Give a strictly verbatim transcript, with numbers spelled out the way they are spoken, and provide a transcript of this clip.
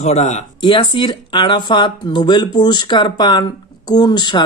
ধরা। ইয়াসির আরাফাত নোবেল পুরস্কার পান কোন সালে?